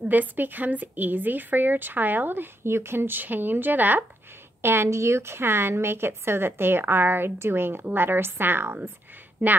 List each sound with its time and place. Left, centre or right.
0.1 s a woman's voice: right
4.6 s a woman's voice: right